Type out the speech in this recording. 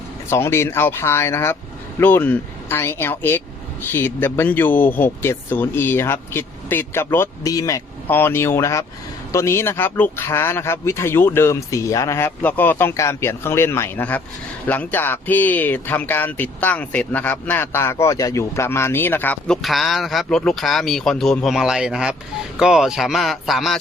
2 ดินอัลพายนะครับ รุ่น ILX-W670E ครับติดกับรถ D-Max All New นะครับ ตัวนี้นะครับลูกค้านะครับวิทยุเดิมเสียนะครับ แล้วก็ต้องการเปลี่ยนเครื่องเล่นใหม่นะครับ หลังจากที่ทำการติดตั้งเสร็จนะครับ หน้าตาก็จะอยู่ประมาณนี้นะครับ ลูกค้านะครับรถลูกค้ามีcontrol พวงมาลัยนะครับ ก็สามารถ